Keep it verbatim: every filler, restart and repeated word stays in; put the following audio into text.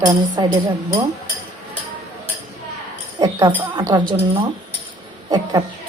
আমি সাইডে রাখবো। এক কাপ আটার জন্য এক কাপ।